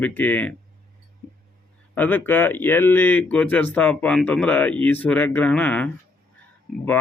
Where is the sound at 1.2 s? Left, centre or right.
Centre.